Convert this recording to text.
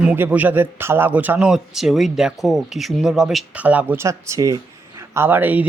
মুখে প্রসাদের থালা গোছানো হচ্ছে। ওই দেখো কি সুন্দরভাবে থালা গোছাচ্ছে। আবার এই।